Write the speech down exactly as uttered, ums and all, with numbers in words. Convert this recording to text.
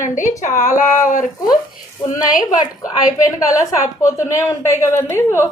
అండి. చాలా వరకు ఉన్నాయి, బట్ అయిపోయిన కలర్స్ అయిపోతూనే ఉంటాయి కదండి. సో.